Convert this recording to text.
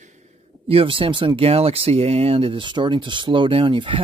You have a Samsung Galaxy and it is starting to slow down. You've